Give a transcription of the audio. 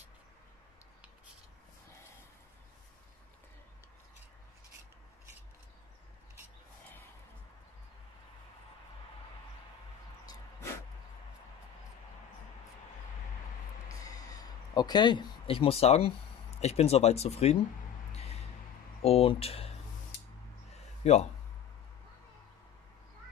Okay, ich muss sagen, ich bin soweit zufrieden. Und ja.